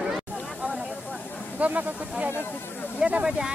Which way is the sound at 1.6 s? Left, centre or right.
Right.